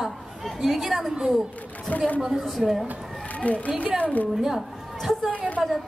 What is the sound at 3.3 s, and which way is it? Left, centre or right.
Speech, left.